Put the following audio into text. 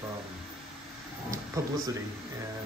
publicity and